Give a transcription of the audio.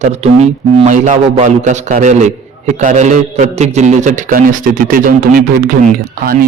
तर तुम्ही महिला व बालविकास कार्यालय, हे कार्यालय प्रत्येक जिल्ह्याच्या ठिकाणी असते, तिथे जाऊन तुम्ही भेट घेऊन घ्या. आणि